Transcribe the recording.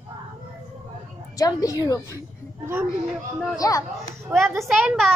Jumping rope. Jumping rope, no. Yeah. We have the sandbag.